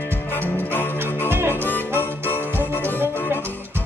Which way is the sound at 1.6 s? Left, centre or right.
Left.